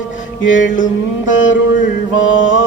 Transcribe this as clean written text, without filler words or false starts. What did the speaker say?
எழுந்தருள்வாய்.